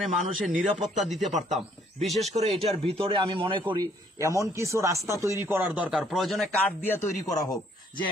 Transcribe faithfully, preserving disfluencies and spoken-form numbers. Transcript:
মানুষের নিরাপত্তা দিতে পারতাম। বিশেষ করে এটার ভিতরে আমি মনে করি এমন কিছু রাস্তা তৈরি করার দরকার, প্রয়োজনে কাঠ দিয়ে তৈরি করা হোক, যে।